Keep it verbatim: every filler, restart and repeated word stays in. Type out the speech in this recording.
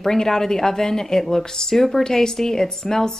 Bring it out of the oven. It looks super tasty. It smells